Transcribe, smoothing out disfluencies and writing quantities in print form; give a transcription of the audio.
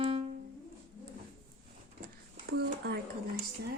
Bu arkadaşlar.